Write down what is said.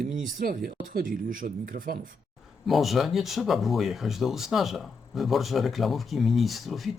Ministrowie odchodzili już od mikrofonów. Może nie trzeba było jechać do Usnarza. Wyborcze reklamówki ministrów i